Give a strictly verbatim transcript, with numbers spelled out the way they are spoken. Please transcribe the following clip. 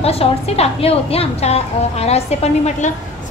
शॉर्ट्सही टाकले होते आमच्या आरासचे, पण मी म्हटलं.